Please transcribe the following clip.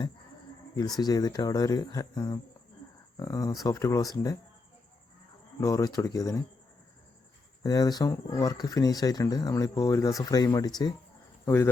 Gills ചെയ്തിട്ട് അവിടെ ഒരു സോഫ്റ്റ് ക്ലോസിന്റെ ഡോർ വെച്ച് കൊടുക്കിയതിന്. ഇത് ഏകദേശം വർക്ക് ഫിനിഷ് ആയിട്ടുണ്ട്. നമ്മളിപ്പോൾ ഒരു ദിവസം ഫ്രെയിം അടിച്ച് ഒരു